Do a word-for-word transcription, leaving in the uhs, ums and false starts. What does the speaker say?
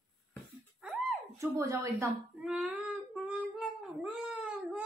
चुप हो जाओ एकदम।